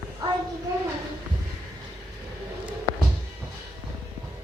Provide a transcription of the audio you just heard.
Ay, gidemedim.